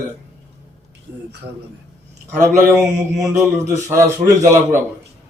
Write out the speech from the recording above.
খারাপ লাগে। খারাপ লাগে এবং মুখমণ্ডল সারা শরীর জ্বালাপোড়া করে।